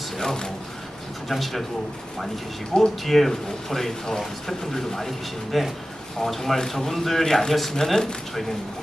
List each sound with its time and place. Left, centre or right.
0.2 s speech: centre
1.3 s speech: centre
3.0 s speech: centre
7.3 s speech: centre